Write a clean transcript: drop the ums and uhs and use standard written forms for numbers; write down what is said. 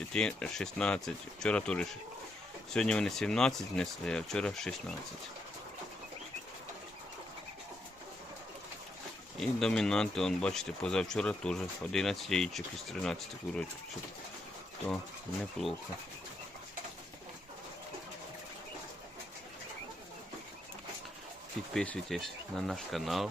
16. Вчора теж. Сьогодні вони 17 несли, а вчора 16. І домінанти, он, бачите, позавчора теж 11 яєчок із 13 курочок. То неплохо. Підписуйтесь на наш канал.